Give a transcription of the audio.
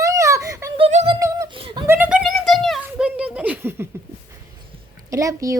Ang ganda-ganda. Ang ganda-ganda nito niya. Ang ganda-ganda. I love you.